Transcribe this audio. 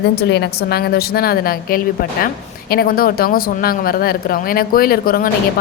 சொல்லி எனக்கு சொன்னாங்க. இந்த வருஷம் தான் நான் அதை கேள்விப்பட்டேன். எனக்கு வந்து ஒருத்தவங்க சொன்னாங்க, விரதம் இருக்கிறவங்க. ஏன்னா கோயில் இருக்கிறவங்க நீங்கள்.